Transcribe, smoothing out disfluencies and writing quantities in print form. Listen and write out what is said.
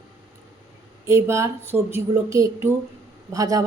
এবার সবজিগুলোকে একটু ভাজা।